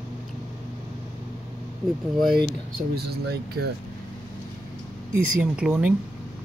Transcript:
We provide services like ECM cloning.